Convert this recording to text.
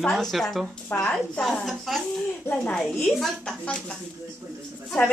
Nomás, ¿cierto? Falta. Falta. La Anaís. Falta, falta.